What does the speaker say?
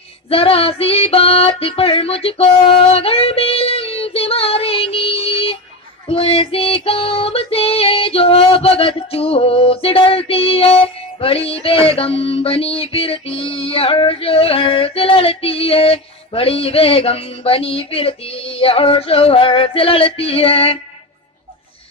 जरा सी बात पर मुझको अगर बेलन से मारेंगी, तो ऐसे काम से जो भगत चूहों से डरती है। बड़ी बेगम बनी फिरती है और शोहर से लड़ती है, बड़ी बेगम बनी फिरती है और शोहर से लड़ती है।